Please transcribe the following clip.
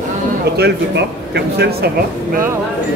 Auto, elle veut pas. Carrousel, ça va. Mais.